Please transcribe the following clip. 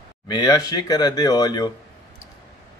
Meia xícara de óleo.